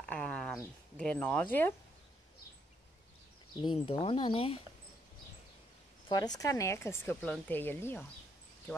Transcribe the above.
A Grenóvia, lindona, né? Fora as canecas que eu plantei ali, ó. Que eu